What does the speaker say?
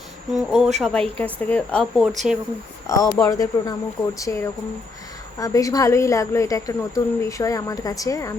ও সবাই কাছ থেকে পড়ছে এবং বড়দের প্রণামও করছে, এরকম বেশ ভালোই লাগলো। এটা একটা নতুন বিষয় আমার কাছে। আমি।